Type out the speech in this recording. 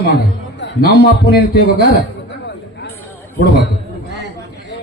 ಮಾಡು. ನಮ್ಮ ಅಪ್ಪನೇನು ತಿಳ್ಕೊಕಾರ ಕೊಡ್ಬೇಕು.